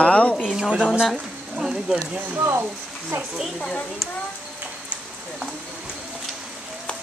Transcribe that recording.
Pilipino daw na. Wow. Size 8 na.